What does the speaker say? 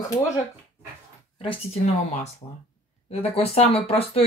Ложек растительного масла. Это такой самый простой.